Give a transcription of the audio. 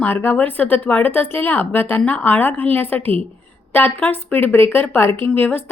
मार्गावर सतत वाढत असलेल्या अपघातांना आळा घालण्यासाठी तात्काळ speed breaker parking व्यवस्था.